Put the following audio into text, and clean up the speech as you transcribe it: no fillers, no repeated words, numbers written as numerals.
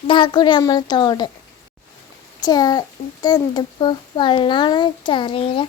ഇതാക്കൂടി നമ്മൾ തോട്. ഇതെന്തിപ്പോ വെള്ളമാണ് ചെറിയ.